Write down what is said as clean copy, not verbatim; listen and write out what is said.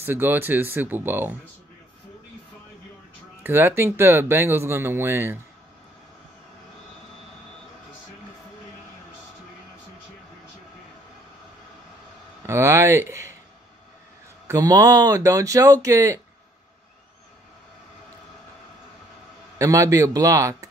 To go to the Super Bowl. Because I think the Bengals are going to win. All right. Come on, don't choke it. It might be a block.